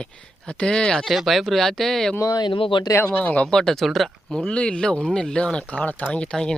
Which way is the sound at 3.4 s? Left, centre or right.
Centre.